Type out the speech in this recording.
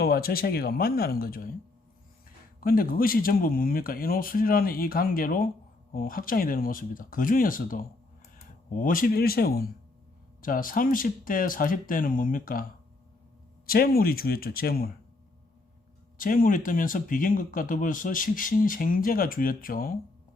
저 세계가 만나는 거죠. 근데 그것이 전부 뭡니까? 인오술이라는 이 관계로 확장이 되는 모습이다. 그 중에서도 51세 운. 자, 30대, 40대는 뭡니까? 재물이 주였죠. 재물. 재물이 뜨면서 비견극과 더불어서 식신생재가 주였죠.